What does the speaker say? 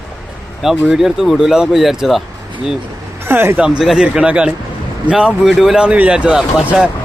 ഞാൻ വീഡിയോ എടുത്ത് വിടൂലെന്നൊക്കെ വിചാരിച്ചതാ. ഇനി സംസുഖ ചിരിക്കണൊക്കെയാണ്. ഞാൻ വിടൂലെന്ന് വിചാരിച്ചതാ. പക്ഷെ.